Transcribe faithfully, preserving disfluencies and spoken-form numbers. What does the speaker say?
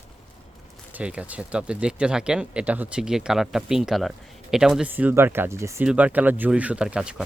ঠিক আছে, তো আপনি দেখতে থাকেন। এটা হচ্ছে গিয়ে কালারটা পিঙ্ক কালার, এটা আমাদের সিলভার কাজ, যে সিলভার কালার জরি সুতার কাজ করা।